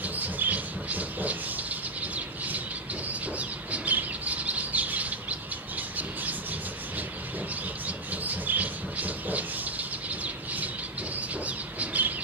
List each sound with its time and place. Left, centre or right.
0.0 s bird: right
5.8 s squawk: right
7.8 s a sound: right
11.1 s bird: right